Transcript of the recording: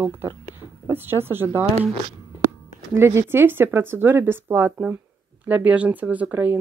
Доктор. Вот сейчас ожидаем. Для детей все процедуры бесплатно. Для беженцев из Украины.